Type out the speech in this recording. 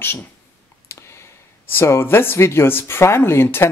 So this video is primarily intended